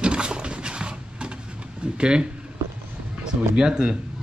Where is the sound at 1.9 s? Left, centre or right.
Right.